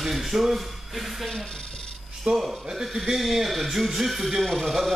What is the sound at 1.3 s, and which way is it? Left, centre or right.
Speech, left.